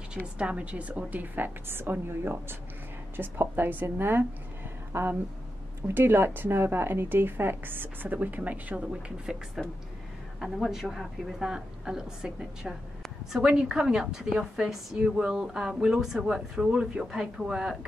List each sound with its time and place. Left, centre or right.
0.1 s a woman's voice: centre
9.6 s a woman's voice: centre